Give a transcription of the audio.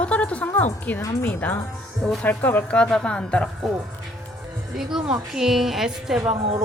하더라도 상관없기는 합니다. 이거 달까 말까 하다가 안 달았고, 리그마킹 에스테방으로.